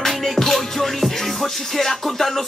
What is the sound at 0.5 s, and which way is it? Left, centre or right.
Music, centre.